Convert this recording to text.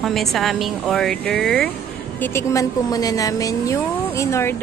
Kami sa aming order. Titikman po muna namin yung in-order.